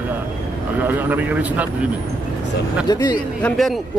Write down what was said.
Agak ngeri-ngeri sedap di sini. Jadi sampean.